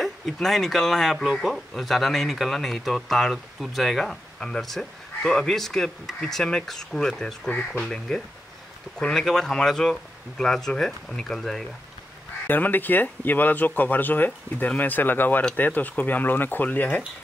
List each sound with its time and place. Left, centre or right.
0.0 s speech: centre
8.9 s speech: centre
12.4 s speech: left